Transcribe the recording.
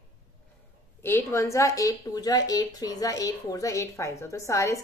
8 1 जा, 8 2 जा, 8 3 जा, 8 4 जा, 8 5 जा। तो सारे।